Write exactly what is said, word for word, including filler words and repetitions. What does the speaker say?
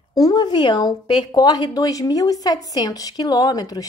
Um avião percorre dois mil e setecentos quilômetros.